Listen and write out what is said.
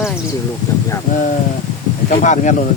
คิงลุกหยาบๆ เออ สัมภาษณ์แม่นโลด